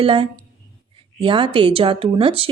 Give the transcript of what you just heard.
या तेजातूनच.